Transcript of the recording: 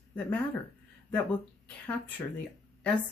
that matter, that will capture the essence.